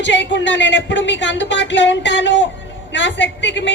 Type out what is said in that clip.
చేయకుండా నేను ఎప్పుడు మీకు అందుబాటులో ఉంటాను. నా శక్తికి.